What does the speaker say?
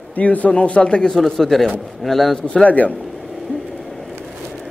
309 साल तक ये सोते रहे वहाँ पर, अल्लाह ने उसको सुला दिया उनको।